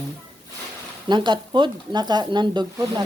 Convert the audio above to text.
Nang cat food, nang dog food, na.